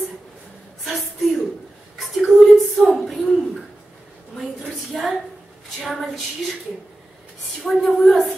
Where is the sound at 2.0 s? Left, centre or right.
Centre.